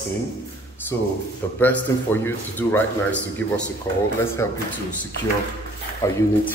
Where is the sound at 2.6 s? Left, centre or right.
Centre.